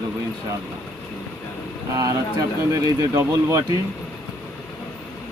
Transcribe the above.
দেবো ইনশাআল্লাহ। আর হচ্ছে আপনাদের এই যে ডবল বাটি।